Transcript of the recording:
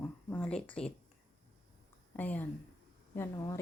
Mga liit-liit. Ayan. Yan, mga.